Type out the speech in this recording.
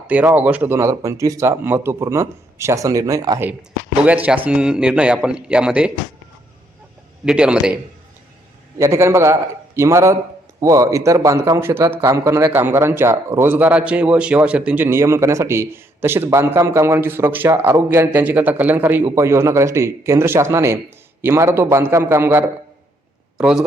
13 August 2025चा महत्त्वपूर्ण शासन निर्णय आहे. बघूयात शासन निर्णय आपण यामध्ये डिटेलमध्ये. या ठिकाणी बघा, इमारत व इतर बांधकाम क्षेत्रात काम करणाऱ्या कामगारांच्या रोजगाराचे व सेवा शर्तींचे नियमन करण्यासाठी तसेच बांधकाम कामगारांची सुरक्षा, आरोग्य आणि त्यांच्याकरता कल्याणकारी उपाययोजना करण्यासाठी केंद्र शासनाने इमारत व बांधकाम कामगार रोजगार.